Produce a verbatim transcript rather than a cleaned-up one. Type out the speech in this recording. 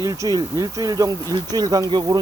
일주일, 일주일 정도, 일주일 간격으로.